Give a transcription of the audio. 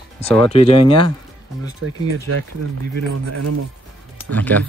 So what are we doing here? I'm just taking a jacket and leaving it on the animal. Okay.